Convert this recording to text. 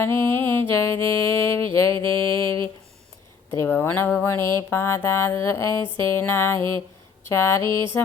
जय देवी जय देवी. त्रिभुवन भुवनी पाहता तुझ ऐसे नाही, चारी.